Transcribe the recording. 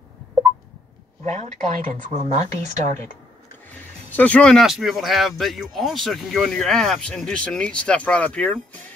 Route guidance will not be started. So it's really nice to be able to have, but you also can go into your apps and do some neat stuff right up here.